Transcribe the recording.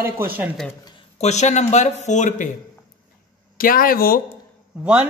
Question पे, question number 4 पे क्या है वो, 1।